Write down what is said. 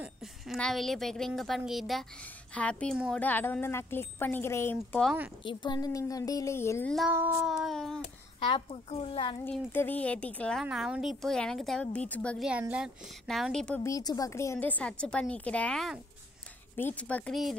நான் வெளியே போய்க்கிறேன். இங்கே பாருங்கள், இதான் ஹாப்பி மோடு. அதை வந்து நான் கிளிக் பண்ணிக்கிறேன். இப்போ வந்து நீங்கள் வந்து இல்லை எல்லா ஆப்புக்கும் உள்ள அன்லிமிட்டடையும் ஏற்றிக்கலாம். நான் வந்து இப்போ எனக்கு தேவை பீச் பக்ரி. அதனால் நான் வந்து இப்போ பீச் பக்ரி வந்து சர்ச் பண்ணிக்கிறேன். பீச் பக்ரி.